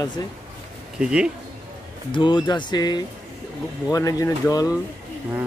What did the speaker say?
আছে। কি কি? দুধ আছে, ভগবানের জন্য জল।